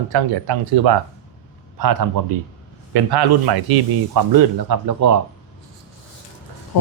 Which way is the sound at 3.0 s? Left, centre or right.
Right.